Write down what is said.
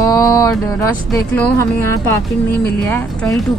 और रश देख लो, हमें यहाँ पार्किंग नहीं मिली है। 22।